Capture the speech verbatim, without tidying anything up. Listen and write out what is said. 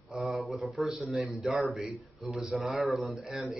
Uh, with a person named Darby, who was in Ireland and